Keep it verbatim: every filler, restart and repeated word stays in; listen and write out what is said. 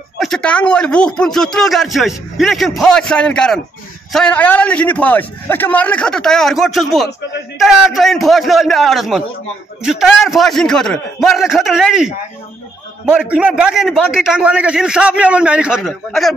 أسۍ چھِ ٹانٛگہٕ وٲلۍ وُہ پٕنٛژٕہ تٕرٛہ گرٕ چھِ أسۍ، یہِ لیکھِن پھٲسۍ سانٮ۪ن گرن، سانٮ۪ن عیالن لیکھِن یہِ پھٲسۍ۔ أسۍ چھِ مرنہٕ خٲطرٕ تیار، گۄڈٕ چھُس بہٕ تیار ترٛٲیِن پھٲسۍ نٲلۍ مےٚ آڑس منٛز، بہٕ چھُس تیار پھاسہِ ہِنٛدِ خٲطرٕ، مرنہٕ خٲطرٕ ریڈی، مگر یِمن باقین باقٕے ٹانٛگہٕ والٮ۪ن گژھِ اِنصاف میلُن میانہِ خٲطرٕ۔ اگر۔